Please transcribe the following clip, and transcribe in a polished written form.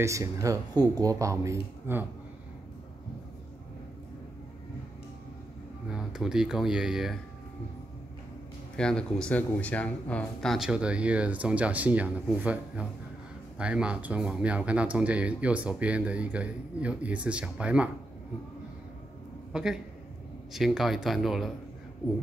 显赫，护国保民啊。那土地公爷爷，非常的古色古香啊，大邱的一个宗教信仰的部分啊，白马尊王庙，我看到中间有右手边的一个又也是小白马，OK，先告一段落了。